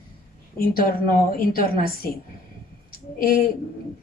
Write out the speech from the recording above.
intorno a sé. E